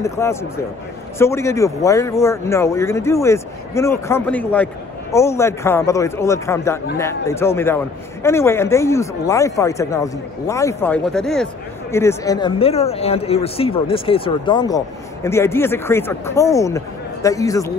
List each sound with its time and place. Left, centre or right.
0.0 s a man's voice: centre